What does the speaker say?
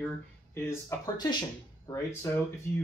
Here is a partition, right? So if you